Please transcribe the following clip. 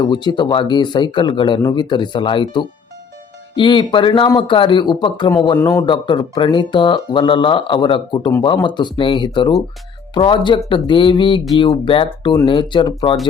ಉಚಿತವಾಗಿ ಸೈಕಲ್ಗಳನ್ನು ವಿತರಿಸಲಾಯಿತು. ಈ ಪರಿಣಾಮಕಾರಿ ಉಪಕ್ರಮವನ್ನು ಡಾಕ್ಟರ್ ಪ್ರಣೀತಾ ವಲಲ ಅವರ ಕುಟುಂಬ ಮತ್ತು ಸ್ನೇಹಿತರು Project Devi Give Back to Nature project.